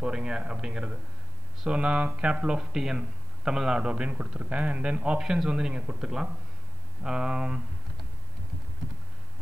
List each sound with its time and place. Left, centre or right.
0.0 s a man's voice: centre